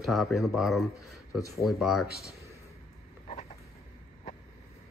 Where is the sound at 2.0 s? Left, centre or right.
Right.